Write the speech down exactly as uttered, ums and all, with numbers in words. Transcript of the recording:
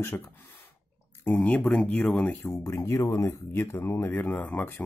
Мышек. У небрендированных и у брендированных где-то, ну, наверное, максимум.